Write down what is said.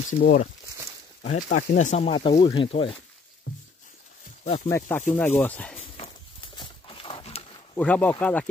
Vamos embora. A gente tá aqui nessa mata hoje, gente, olha. Olha como é que tá aqui o negócio. O jabocado aqui.